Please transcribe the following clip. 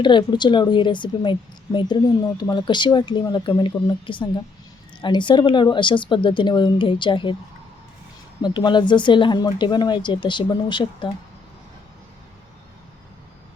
ड्रायफ्रूटचे लाडू ही recipe मैत्रिणींनो तुम्हाला कशी वाटली मला कमेंट करून नक्की सांगा. आणि सर्व लाडू अशाच पद्धतीने वळून घ्यायचे आहेत. मग तुम्हाला जसे लहान मोठे बनवायचे तसे बनवू शकता.